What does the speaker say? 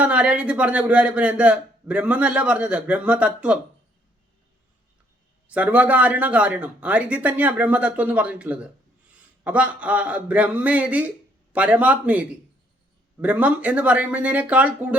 നാരായണീയത്തിൽ പറഞ്ഞ ഗുരുവായൂരപ്പൻ എന്ത്? ബ്രഹ്മെന്നല്ല പറഞ്ഞത്, ബ്രഹ്മതത്വം, സർവകാരണ കാരണം. ആ രീതി തന്നെയാണ് ബ്രഹ്മതത്വം എന്ന് പറഞ്ഞിട്ടുള്ളത്. അപ്പൊ ബ്രഹ്മേതി പരമാത്മേതി, ബ്രഹ്മം എന്ന് പറയുന്നതിനേക്കാൾ കൂടുതൽ.